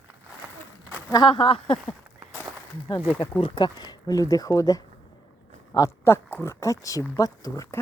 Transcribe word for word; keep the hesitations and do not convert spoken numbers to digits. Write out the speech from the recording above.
Ага. От яка курка в люди ходить. А та курка чи батурка.